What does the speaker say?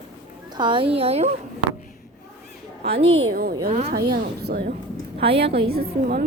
다이아요? 아니에요. 여기 다이아는 없어요. 다이아가 있었으면.